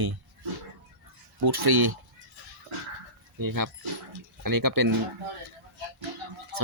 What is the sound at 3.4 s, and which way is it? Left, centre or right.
Speech, right.